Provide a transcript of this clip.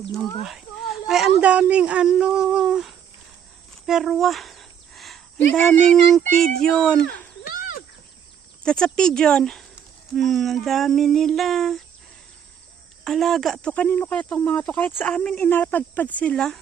Ng bahay. Ay, ang daming ano, perwa. Ang daming pigeon. That's a pigeon. Ang dami nila. Alaga to. Kanino kaya tong mga to? Kahit sa amin, inapadpad sila.